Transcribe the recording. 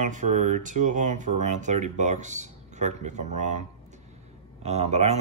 For two of them for around 30 bucks. Correct me if I'm wrong. But I only